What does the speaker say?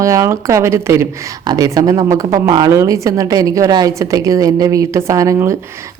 ആൾക്ക് അവർ തരും. അതേസമയം നമുക്കിപ്പം മാളുകളിൽ ചെന്നിട്ട് എനിക്ക് ഒരാഴ്ചത്തേക്ക് എന്റെ വീട്ടു സാധനങ്ങൾ.